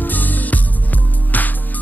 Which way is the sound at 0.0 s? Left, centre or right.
Left.